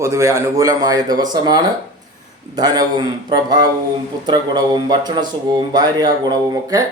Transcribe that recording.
പൊതുവെ അനുകൂലമായ ദിവസമാണ്. ധനവും പ്രഭാവവും പുത്രഗുണവും ഭക്ഷണസുഖവും ഭാര്യാഗുണവുമൊക്കെ.